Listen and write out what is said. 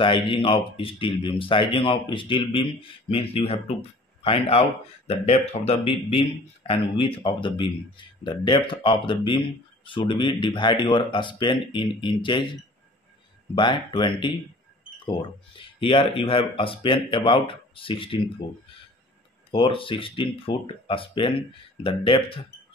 Sizing of steel beam. Sizing of steel beam means you have to find out the depth of the beam and width of the beam. The depth of the beam should be divide your span in inches by 24. Here you have a span about 16 foot. For 16 foot span, the depth